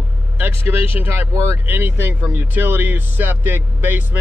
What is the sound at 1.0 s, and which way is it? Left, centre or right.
Speech, right.